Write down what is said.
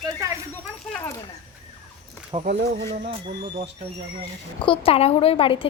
আজকে দোকান খোলা হবে না। সকালেও হলো না, বললো 10টায় যাবে। আমি খুব তাড়াহুড়োয় বাড়ি থেকে।